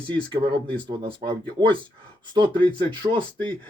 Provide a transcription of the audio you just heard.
Російське виробництво насправді. Ось 136-й.